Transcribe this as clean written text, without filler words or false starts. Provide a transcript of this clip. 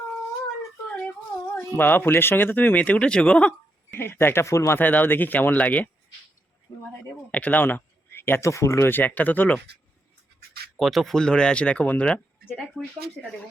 বাবা, ফুলের সঙ্গে তো তুমি মেতে উঠেছো গো। তা একটা ফুল মাথায় দাও, দেখি কেমন লাগে। ফুল মাথায় দেবো? একটা দাও না, এত ফুল রয়েছে, একটা তো তোলো। কত ফুল ধরে আছে দেখো বন্ধুরা। যেটা ফুল কম সেটা দেবো।